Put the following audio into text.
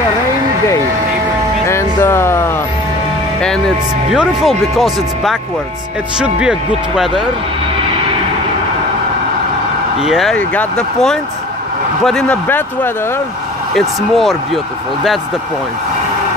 A rainy day, and it's beautiful because it's backwards. It should be a good weather. Yeah, you got the point. But in a bad weather, it's more beautiful. That's the point.